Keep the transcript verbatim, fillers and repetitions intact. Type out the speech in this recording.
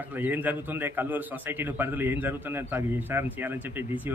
ఏం జరుగుతుంది, కల్లూరు సొసైటీలో పరిధిలో ఏం జరుగుతుంది అని తగు విచారణ చేయాలని చెప్పి డీసీ.